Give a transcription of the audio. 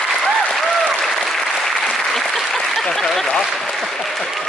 That was awesome.